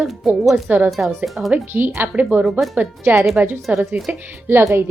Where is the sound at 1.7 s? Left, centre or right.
Right.